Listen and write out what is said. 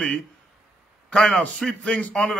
Kind of sweep things under